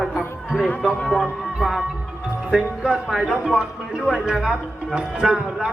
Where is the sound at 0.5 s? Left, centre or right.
Left.